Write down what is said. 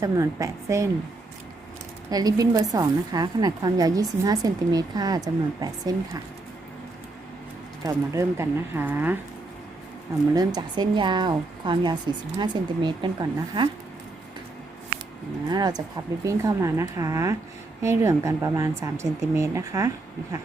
จำนวน 8 เส้น และริบบิ้นเบอร์ 2 นะคะ ขนาดความยาว 25 เซนติเมตรค่ะจำนวน 8 เส้นค่ะ เรามาเริ่มกันนะคะ เรามาเริ่มจากเส้นยาวความยาว 45 เซนติเมตรกันก่อนนะคะ เราจะพับริบบิ้นเข้ามานะคะ ให้เหลื่อมกันประมาณ 3 เซนติเมตรนะคะนี่ค่ะ